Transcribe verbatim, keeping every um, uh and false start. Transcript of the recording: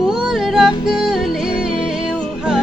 রাখলেও।